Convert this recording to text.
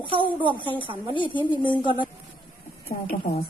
เข้าร่วมแข่งขันวันนี้ทีมตี้ 1 ก่อนนะ เจ้าก็ขอ